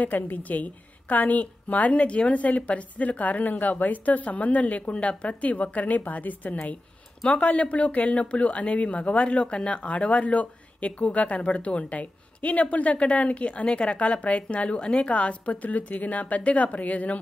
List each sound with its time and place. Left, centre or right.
0.0 s a woman's voice: left